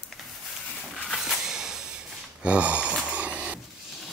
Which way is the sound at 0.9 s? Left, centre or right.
Centre.